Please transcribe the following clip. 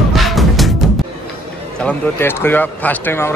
ଚାଲନ୍ତୁ ଟେଷ୍ଟ କରିବା। First time ଆମର।